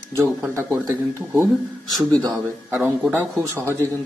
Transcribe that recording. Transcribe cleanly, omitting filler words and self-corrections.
যোগফলটা করতে কিন্তু খুব সুবিধা হবে আর অঙ্কটাও খুব সহজে কিন্তু।